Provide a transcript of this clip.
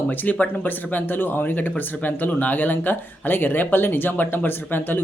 మచిలీపట్నం పరిసర ప్రాంతాలు, అవనిగడ్డ పరిసర ప్రాంతాలు, నాగాయలంక, అలాగే రేపల్లె, నిజాంపట్నం పరిసర ప్రాంతాలు,